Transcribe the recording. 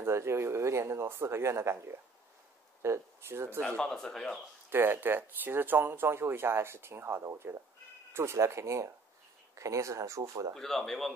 子，就有一点那种四合院的感觉。其实自己南方的四合院嘛。对对，其实装修一下还是挺好的，我觉得住起来肯定是很舒服的。不知道没问。